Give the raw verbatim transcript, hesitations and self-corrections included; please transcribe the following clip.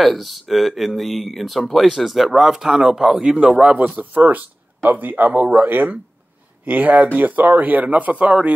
Says uh, in the in some places that Rav Tano Pal, even though Rav was the first of the Amoraim, he had the authority, he had enough authority.